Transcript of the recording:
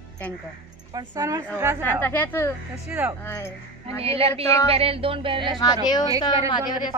Tanker. तशेंच. हय. आनी येयल्यार बी एक बॅरेल दोन बॅरेल. म्हादेव.